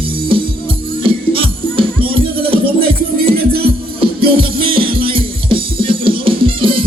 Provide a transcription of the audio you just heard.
อ่ะต่อเนื่องกันเลยครับผมในช่วงนี้นะจ๊ะอยู่กับแม่อะไรแม่บุญหลง